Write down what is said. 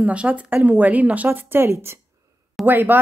النشاط الموالي، النشاط الثالث، هو عبارة.